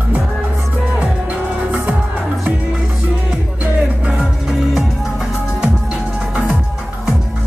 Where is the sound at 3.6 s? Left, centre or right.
Right.